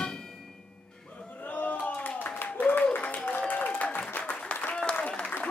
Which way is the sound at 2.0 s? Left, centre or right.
Left.